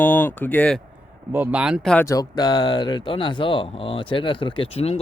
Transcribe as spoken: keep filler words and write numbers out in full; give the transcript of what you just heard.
그게 뭐 많다 적다를 떠나서 어 제가 그렇게 주는.